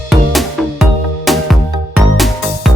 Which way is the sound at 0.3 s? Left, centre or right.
Centre.